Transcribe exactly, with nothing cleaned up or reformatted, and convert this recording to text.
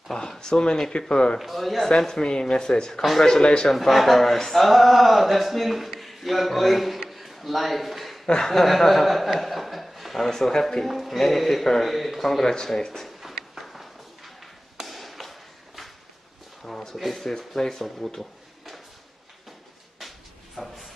Ah, so many people Oh, yeah. sent me message. Congratulations, brothers. Ah, that's mean you are going live. I'm so happy. Many people congratulate. Oh, so this is place of voodoo.